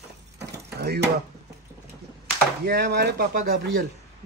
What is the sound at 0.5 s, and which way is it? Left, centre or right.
Mechanisms, right.